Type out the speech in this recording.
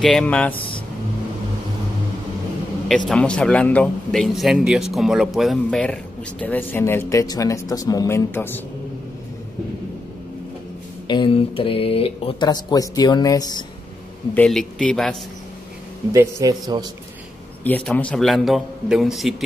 Quemas. Estamos hablando de incendios, como lo pueden ver ustedes en el techo en estos momentos. Entre otras cuestiones delictivas, decesos, y estamos hablando de un sitio.